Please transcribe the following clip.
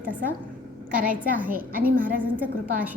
तसं करायचं आहे आणि महाराजांचं कृपा.